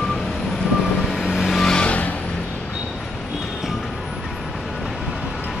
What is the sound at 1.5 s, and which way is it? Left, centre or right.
Vehicle, centre.